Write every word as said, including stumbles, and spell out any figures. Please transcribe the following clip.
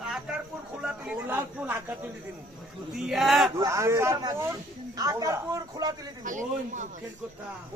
আকারপুর খোলা তুলি। খোলার ফুল আঁকা তুলি দিন দিয়া। আকারপুর আকারপুর খোলা তুলি দিন। কোন দুঃখের কথা।